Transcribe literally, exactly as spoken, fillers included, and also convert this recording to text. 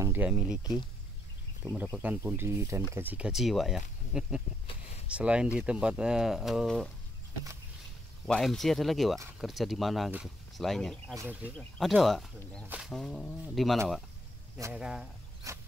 Yang dia miliki untuk mendapatkan pundi dan gaji-gaji, Wak, ya. Selain di tempat uh, uh, W M C ada lagi, Wak, kerja di mana gitu selainnya? Ada juga. Ada, Wak? Ada. Oh, di mana, Wak? Daerah.